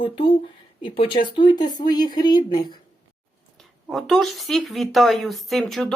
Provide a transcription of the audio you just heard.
І почастуйте своїх рідних. Отож, всіх вітаю з цим чудовим.